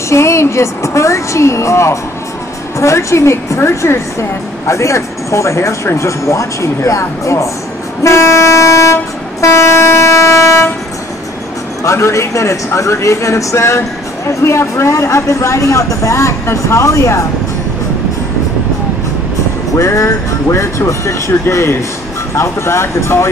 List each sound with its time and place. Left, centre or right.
0.1 s speech: left
8.0 s train: left
11.8 s speech: left
19.8 s speech: left